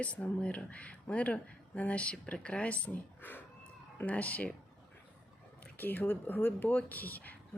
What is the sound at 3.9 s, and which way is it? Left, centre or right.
Speech, left.